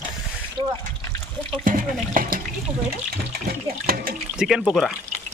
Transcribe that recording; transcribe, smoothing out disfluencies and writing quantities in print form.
Chicken pakora.